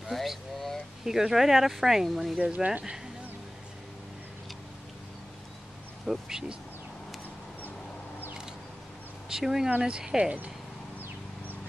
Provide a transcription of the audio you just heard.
Oops. He goes right out of frame when he does that. Oops, she's chewing on his head.